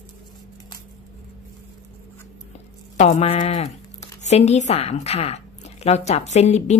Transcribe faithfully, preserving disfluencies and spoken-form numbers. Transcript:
ต่อมาเส้นที่สามค่ะเราจับเส้นริบบิ้น